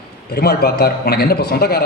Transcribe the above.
பெருமாள் பார்த்தார், உனக்கு என்ன இப்போ சொந்தக்கார?